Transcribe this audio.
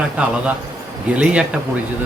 একটা আলাদা, গেলেই একটা পরিচিত।